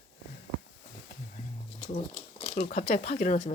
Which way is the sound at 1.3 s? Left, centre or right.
Left.